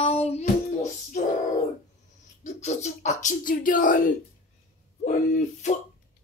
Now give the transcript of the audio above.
Now you must die because of actions you've done. 1 foot.